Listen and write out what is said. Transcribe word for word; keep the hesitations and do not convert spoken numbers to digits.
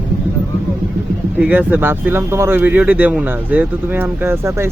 ঠিক আছে, ভাবছিলাম তোমার ওই ভিডিওটি দেবো না, যেহেতু তুমি এখানকার।